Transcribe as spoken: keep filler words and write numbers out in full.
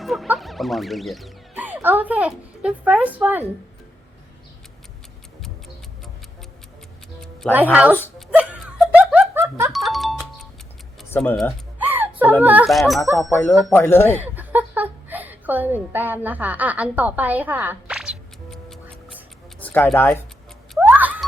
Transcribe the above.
Come on, bring it. โอเค The first one. Lighthouse. เสมอคนละหนึ่งแต้มอ่ะต่อปล่อยเลย ปล่อยเลย คนละหนึ่งแต้มนะคะ อ่ะ อันต่อไปค่ะ Skydive.